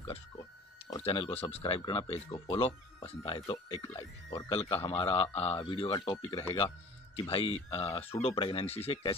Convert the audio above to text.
कर सको। और चैनल को सब्सक्राइब करना, पेज को फॉलो, पसंद आए तो एक लाइक। और कल का हमारा वीडियो का टॉपिक रहेगा कि भाई सूडो प्रेगनेंसी से कैसे।